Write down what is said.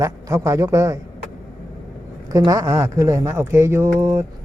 และเท้าขวายกเลย ขึ้นมาขึ้นเลยมาโอเคหยุด